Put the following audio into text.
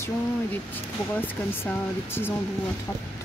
Et des petites brosses comme ça, des petits embouts à 3.